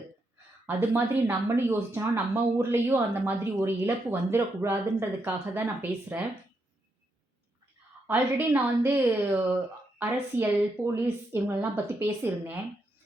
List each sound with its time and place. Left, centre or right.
0.8 s speech: right
8.0 s speech: right
8.9 s a woman's voice: right